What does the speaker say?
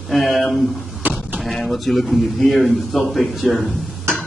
And what you're looking at here in the top picture.